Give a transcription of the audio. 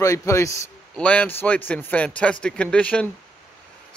Three-piece lounge suite's in fantastic condition.